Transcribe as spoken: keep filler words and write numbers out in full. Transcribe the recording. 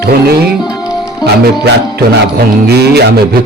ধ্বনি, আমি প্রার্থনা ভঙ্গি, আমি।